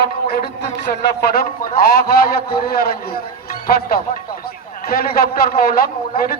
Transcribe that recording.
எடுத்துச் செல்லப்படும் ஆகாய திரையரங்கு பட்டம் ஹெலிகாப்டர் மூலம்.